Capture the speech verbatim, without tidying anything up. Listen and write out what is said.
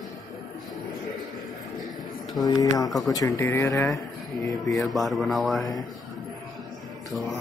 तो ये यहाँ का कुछ इंटीरियर है, ये बियर बार बना हुआ है। तो।